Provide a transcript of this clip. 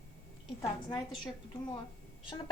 І так, знаєте, що я подумала? Що